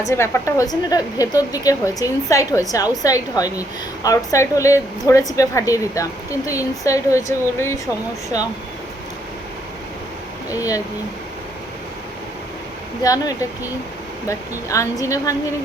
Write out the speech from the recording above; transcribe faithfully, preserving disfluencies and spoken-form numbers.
যে ব্যাপারটা হয়েছে না, এটা ভেতর দিকে হয়েছে, ইনসাইড হয়েছে, আউটসাইড হয়নি। আউটসাইড হলে ধরে চিপে ফাটিয়ে দিতাম, কিন্তু ইনসাইড হয়েছে বলেই সমস্যা, এই আর কি। জানো এটা কি বা কি আঞ্জিনে ফাঞ্জিনে।